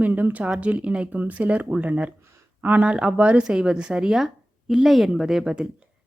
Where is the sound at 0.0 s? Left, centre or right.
Right.